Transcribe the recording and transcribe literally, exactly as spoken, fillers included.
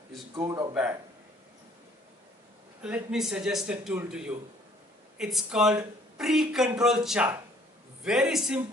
Is good or bad? Let me suggest a tool to you. It's called pre-control chart. Very simple.